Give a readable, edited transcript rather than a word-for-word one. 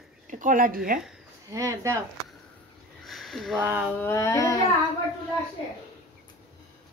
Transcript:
কলা দিয়ে। হ্যাঁ দাও। বাবা আবার চলে আসে।